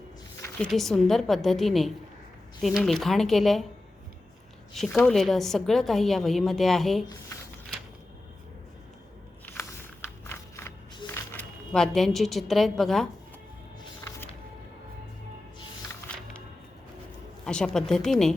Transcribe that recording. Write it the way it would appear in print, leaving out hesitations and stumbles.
किती सुंदर पद्धतीने तिने लिखाण केलं आहे. शिकवलेलं सगळं काही या वहीमध्ये आहे. वाद्यांची चित्र आहेत बघा. अशा पद्धतीने.